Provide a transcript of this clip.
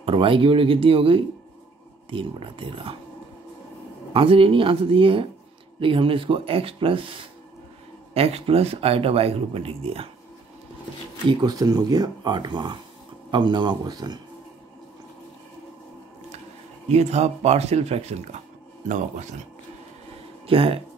और y की value कितनी हो गई? 3/13। आंसर ये नहीं, आंसर तो ये है, लेकिन हमने इसको x plus iota y के रूप में लिख दिया। ये क्वेश्चन हो गया आठवां। अब नवा क्वेश्चन, ये था पार्शियल फ्रैक्शन का नवा क्वेश्चन। क्या है?